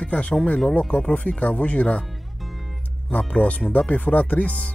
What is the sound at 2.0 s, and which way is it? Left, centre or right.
Music, centre.